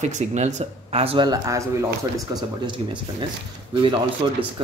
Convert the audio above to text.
Signals, as well as we will also discuss about, just give me a second, guys. We will also discuss.